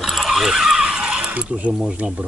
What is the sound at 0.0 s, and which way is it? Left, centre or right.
Horse, centre.